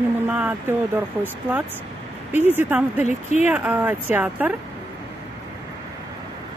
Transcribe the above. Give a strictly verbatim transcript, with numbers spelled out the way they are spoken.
На Теодор Хойсплац. Видите, там вдалеке а, театр.